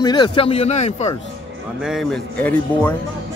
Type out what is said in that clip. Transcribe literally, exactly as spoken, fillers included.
Me this, tell me your name first. My name is Eddie Boy.